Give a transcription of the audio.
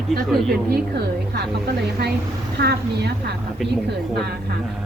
ก็คือเป็นพี่เขยค่ะเขาก็เลยให้ภาพนี้ค่ะกับ เป็นพี่เขย มงคล มาค่ะ นะ